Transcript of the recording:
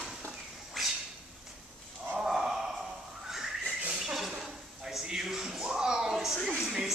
Ah. I see you. Wow, excuse me.